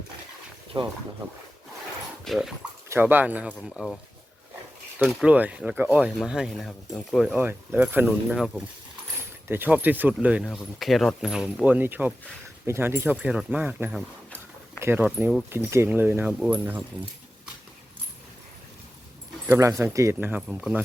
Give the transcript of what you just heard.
ชอบนะครับ ก็ชาวบ้านนะครับ ผมเอา ต้นกล้วยแล้วก็อ้อยมาให้นะครับผมต้นกล้วยอ้อยแล้วก็ขนุนนะครับ ผม แต่ชอบที่สุดเลยนะครับ ผมแครอทนะครับ ผมอ้วนนี่ชอบเป็นช้างที่ชอบแครอทมากนะครับ แครอทนี้กินเก่งเลยนะครับอ้วนนะครับ ผม กำลังสังเกตนะครับ ผมกำลัง